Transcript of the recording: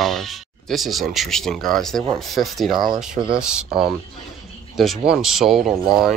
This is interesting, guys. They want $50 for this. There's one sold online.